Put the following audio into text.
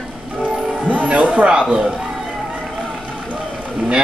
No problem.